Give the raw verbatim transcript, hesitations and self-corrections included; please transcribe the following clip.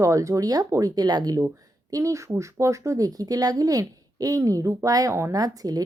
জল ঝরিয়া পড়িতে লাগিল। তিনি সুস্পষ্ট দেখিতে লাগিলেন, এই নিরুপায় অনাথ ছেলে।